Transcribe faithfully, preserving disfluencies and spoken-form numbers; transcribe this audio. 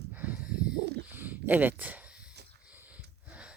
Evet.